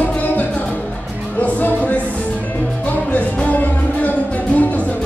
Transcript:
¿Dónde están? Los hombres, hombres, vamos para arriba con el puño.